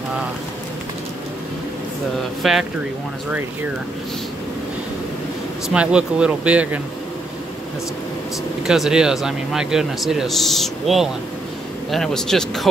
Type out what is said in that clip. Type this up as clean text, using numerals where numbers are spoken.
The factory one is right here. This might look a little big, and it's because it is. I mean, my goodness, it is swollen. And it was just